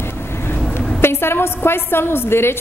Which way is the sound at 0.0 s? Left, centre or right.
Left.